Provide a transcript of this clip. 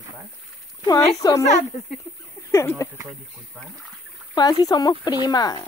Juan, somos. No te estoy disculpando. Juan, si somos prima.